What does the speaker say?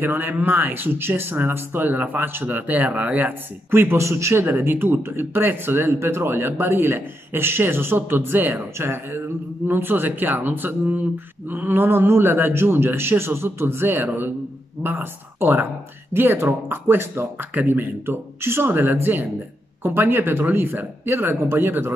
Che non è mai successa nella storia della faccia della terra, ragazzi. Qui può succedere di tutto. Il prezzo del petrolio al barile è sceso sotto zero, cioè non so se è chiaro, non ho nulla da aggiungere, è sceso sotto zero, basta. Ora, dietro a questo accadimento ci sono delle aziende, compagnie petrolifere. Dietro alle compagnie